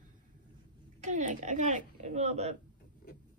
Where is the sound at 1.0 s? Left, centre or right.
Right.